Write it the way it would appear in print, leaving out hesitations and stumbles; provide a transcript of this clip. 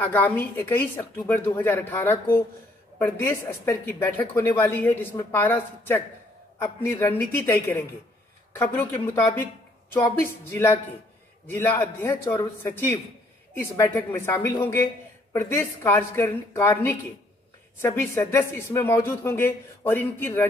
आगामी 21 अक्टूबर 2018 को प्रदेश स्तर की बैठक होने वाली है, जिसमें पारा शिक्षक अपनी रणनीति तय करेंगे। खबरों के मुताबिक 24 जिला के जिला अध्यक्ष और सचिव इस बैठक में शामिल होंगे। प्रदेश कार्यकारिणी के सभी सदस्य इसमें मौजूद होंगे और इनकी।